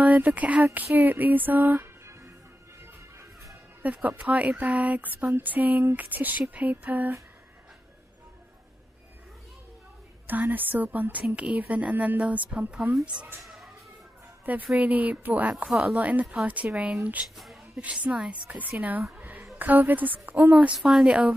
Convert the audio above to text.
Look at how cute these are. They've got party bags, bunting, tissue paper, dinosaur bunting even, and then those pom-poms. They've really brought out quite a lot in the party range, which is nice because, you know, COVID is almost finally over.